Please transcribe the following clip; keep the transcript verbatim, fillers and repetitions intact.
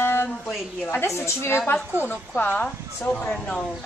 Quelli è la Adesso ci vive qualcuno qua? Sopra no.